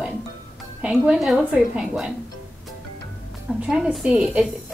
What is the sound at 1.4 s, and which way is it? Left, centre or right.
Speech, right.